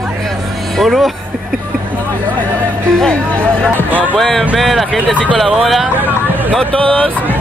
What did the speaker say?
Uno. Como pueden ver, la gente sí colabora. No todos.